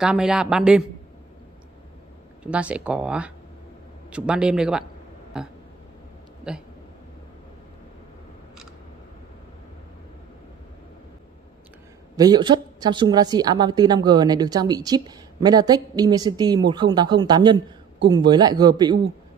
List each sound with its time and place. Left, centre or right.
0.0 s speech: centre
2.4 s speech: centre
12.2 s a woman's voice: centre